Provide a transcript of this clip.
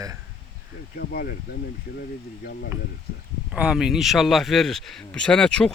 Ya çabalar, ben bir şeyler edirik Allah verirse. Amin. İnşallah verir. Bu sene çok.